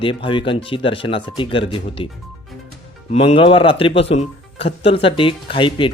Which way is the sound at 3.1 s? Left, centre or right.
Left.